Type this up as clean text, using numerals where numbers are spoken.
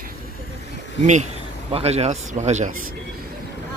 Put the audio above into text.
Mi? Bakacağız, bakacağız.